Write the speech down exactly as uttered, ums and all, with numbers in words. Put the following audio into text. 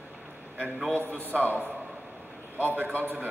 And north to south of the continent.